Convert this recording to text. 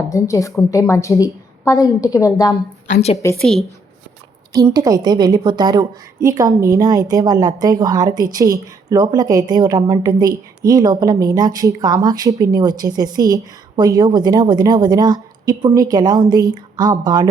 అర్థం చేసుకుంటే మంచిది. పద ఇంటికి వెళ్దాం అని చెప్పేసి ఇంటికైతే వెళ్ళిపోతారు. ఇక మీనా అయితే వాళ్ళ అత్తయ్యకు హారతి ఇచ్చి లోపలికైతే రమ్మంటుంది. ఈ లోపల మీనాక్షి కామాక్షి పిన్ని వచ్చేసేసి, అయ్యో వదినా వదినా వదినా, ఇప్పుడు నీకు ఎలా ఉంది? ఆ బాలు.